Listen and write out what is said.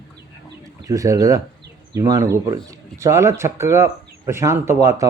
చూశారు కదా విమాన గోపురం చాలా చక్కగా ప్రశాంత వాతావరణం.